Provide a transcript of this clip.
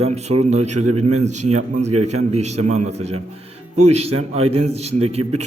Sorunları çözebilmeniz için yapmanız gereken bir işlemi anlatacağım. Bu işlem aileniz içindeki bütün